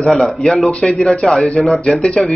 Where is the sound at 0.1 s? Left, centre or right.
Centre.